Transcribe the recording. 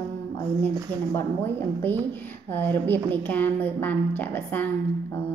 ឲ្យមានប្រធានបទមួយអំពីរបៀបនៃការមើលប័ណ្ណចាក់វ៉ាក់សាំង។